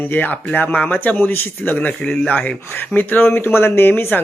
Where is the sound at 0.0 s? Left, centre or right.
Left.